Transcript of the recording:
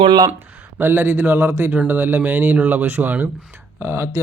കൊള്ളാം, നല്ല രീതിയിൽ വളർത്തിയിട്ടുണ്ട്. നല്ല മേനിയിലുള്ള പശുവാണ്.